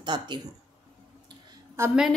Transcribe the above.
बताती हूँ। अब मैंने।